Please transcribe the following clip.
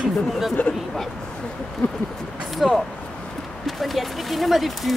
500 Weber. So, und jetzt beginnen wir die.